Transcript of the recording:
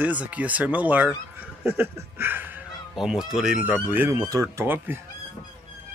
Aqui ia ser meu lar. Ó, o motor MWM, motor top.